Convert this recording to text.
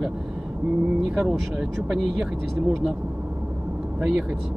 нехорошая. Что по ней ехать, если можно проехать?